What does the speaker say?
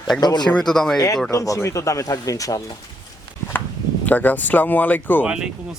একদম সীমিত দামে এই গরুটা পাবে। একদম সীমিত দামে থাকবে ইনশাআল্লাহ। কাকা আসসালামু আলাইকুম। ওয়ালাইকুম।